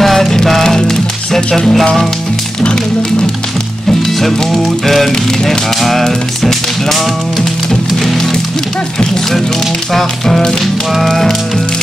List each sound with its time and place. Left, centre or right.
0.0 s music: centre
2.6 s speech: left
4.0 s music: centre
9.9 s music: centre
10.6 s music: centre
11.1 s music: centre